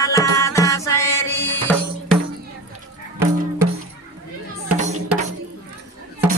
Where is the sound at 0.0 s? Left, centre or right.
Centre.